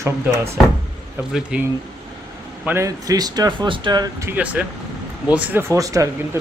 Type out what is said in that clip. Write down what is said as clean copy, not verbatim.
সব দেওয়া আছে, এভরিথিং। মানে 3 স্টার 4 স্টার ঠিক আছে, বলছি যে 4 স্টার, কিন্তু।